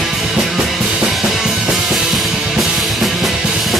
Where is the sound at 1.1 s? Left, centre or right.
Centre.